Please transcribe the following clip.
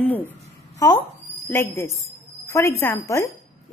Move. How? Like this. For example,